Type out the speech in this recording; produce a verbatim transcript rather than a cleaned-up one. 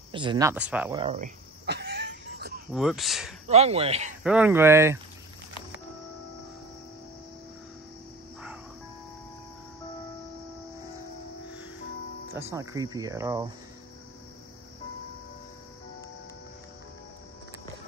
This is not the spot. Where are we? Whoops. Wrong way. Wrong way. Wow. That's not creepy at all.